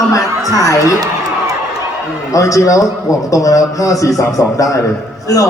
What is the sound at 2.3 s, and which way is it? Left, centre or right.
A man's voice, left.